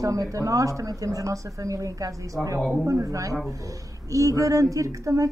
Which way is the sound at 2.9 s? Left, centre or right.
Right.